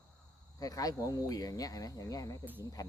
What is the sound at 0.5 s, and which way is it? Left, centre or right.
Speech, left.